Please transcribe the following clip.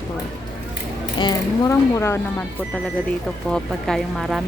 Po. And murang-mura naman po talaga dito po pagka yung marami.